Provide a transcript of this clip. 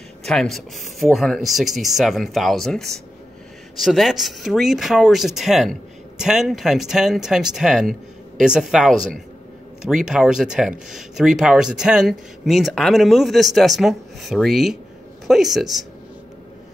Times 467 thousandths. So that's 3 powers of 10. 10 times 10 times 10 is 1,000. 3 powers of 10. 3 powers of 10 means I'm going to move this decimal 3 places.